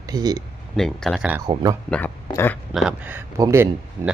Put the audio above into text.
ที่ 1 กรกฎาคมเนาะนะครับอ่ะนะครับ ผมเด่นนะ